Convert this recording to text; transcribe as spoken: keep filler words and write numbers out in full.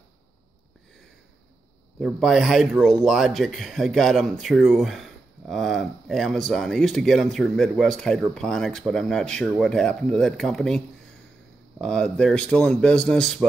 They're by Hydrologic. I got them through uh, Amazon. I used to get them through Midwest Hydroponics, but I'm not sure what happened to that company. Uh, they're still in business, but